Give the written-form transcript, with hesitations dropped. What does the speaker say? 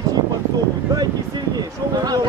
Подсовывают. Дайте сильнее. Что вы его